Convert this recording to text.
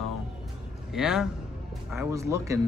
Yeah, I was looking.